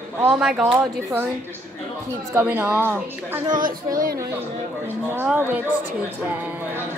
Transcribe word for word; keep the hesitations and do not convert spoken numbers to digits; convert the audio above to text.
Oh my god, your phone keeps going off. I know, it's really annoying. I know it's today.